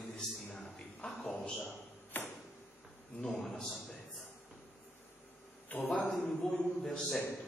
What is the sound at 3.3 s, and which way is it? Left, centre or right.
Speech, centre.